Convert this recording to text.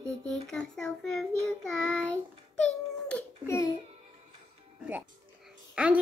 Think of self review, guys. Ding! And.